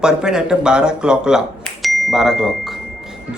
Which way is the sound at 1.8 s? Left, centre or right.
Centre.